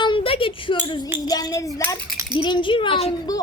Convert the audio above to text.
Rounda geçiyoruz izleyenler izler. Birinci roundu.